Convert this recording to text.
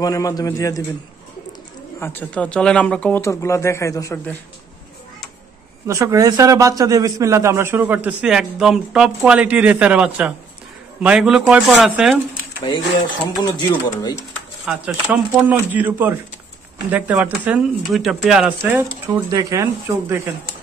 ফোনের মাধ্যমে দিয়ে দিবেন। আচ্ছা, তো চলেন আমরা কবুতর গুলা দেখাই দর্শকদের। দর্শক, রেসারের বাচ্চা দিয়ে বিসমিল্লাহ আমরা শুরু করতেছি, একদম টপ কোয়ালিটি রেসারের বাচ্চা। ভাই, এগুলো কয় পর আছে? ভাই, এগুলো সম্পূর্ণ জিরো পর ভাই। আচ্ছা, সম্পূর্ণ জিরো পর দেখতে পারতেছেন, দুইটা পেয়ার আছে। ঠোঁট দেখেন, চোখ দেখেন।